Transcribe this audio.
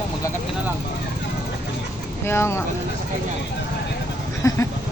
Maglakad ka na lang. Kaya nga.